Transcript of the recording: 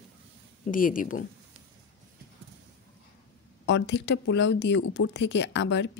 দিয়ে দিব। অর্ধেকটা পোলাও দিয়ে উপর থেকে আবার।